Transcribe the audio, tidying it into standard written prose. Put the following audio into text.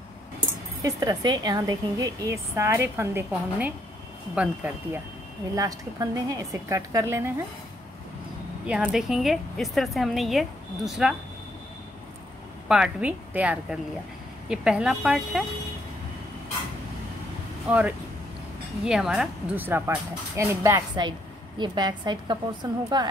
इस तरह से यहाँ देखेंगे ये सारे फंदे को हमने बंद कर दिया। ये लास्ट के फंदे हैं, इसे कट कर लेने हैं। यहाँ देखेंगे इस तरह से हमने ये दूसरा पार्ट भी तैयार कर लिया। ये पहला पार्ट है और ये हमारा दूसरा पार्ट है, यानी बैक साइड। ये बैक साइड का पोर्शन होगा।